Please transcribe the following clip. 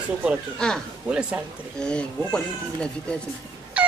So kɔrɔkɛ. Ah. O le sali tɛrɛ. O kɔni t'i bila vitesse la.